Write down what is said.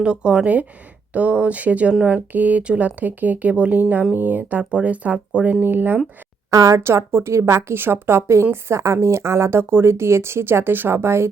করে, তো সেজন্য আর কি চুলা থেকে কেবলই নামিয়ে তারপরে সার্ভ করে নিলাম। আর চটপটির বাকি সব টপিংস আমি আলাদা করে দিয়েছি যাতে সবাই